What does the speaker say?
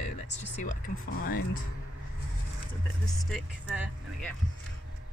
Let's just see what I can find. There's a bit of a stick there. There we go.